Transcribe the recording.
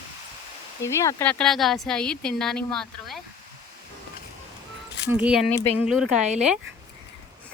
ఇవి అక్కడక్కడ కాసాయి తినడానికి మాత్రమే. ఇంక ఇవన్నీ బెంగళూరు కాయలే.